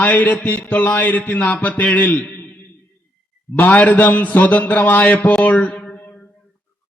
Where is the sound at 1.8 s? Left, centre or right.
Left.